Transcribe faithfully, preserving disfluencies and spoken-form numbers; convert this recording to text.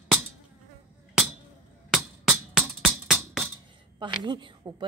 पानी ऊपर।